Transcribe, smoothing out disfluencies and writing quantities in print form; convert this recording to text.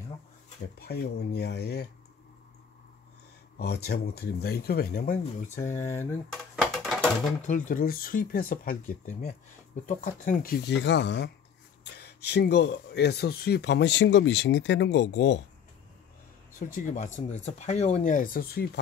예, 파이오니아의 재봉틀입니다. 이게 왜냐면 요새는 재봉틀들을 수입해서 팔기 때문에 똑같은 기기가 싱거에서 수입하면 싱거 미싱이 되는 거고, 솔직히 말씀드려서 파이오니아에서 수입하면